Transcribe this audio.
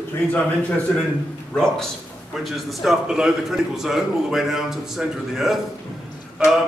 Which means I'm interested in rocks, which is the stuff below the critical zone, all the way down to the center of the Earth.